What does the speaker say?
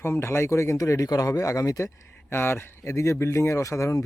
ঢালাই করে কিন্তু রেডি করা হবে আগামীতে। আর এদিকে বিল্ডিংয়ের অসাধারণ।